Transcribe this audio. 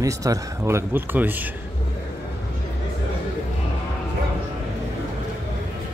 Ministar Oleg Butković.